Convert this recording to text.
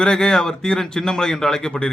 பிறகே அவர் தீரன் சின்னமலை என்று அழைக்கப்பட்டிருக்கிறார்.